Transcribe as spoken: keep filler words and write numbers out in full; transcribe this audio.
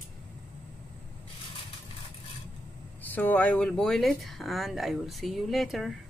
So I will boil it and I will see you later.